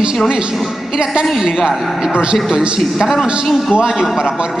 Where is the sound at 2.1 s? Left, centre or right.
Right.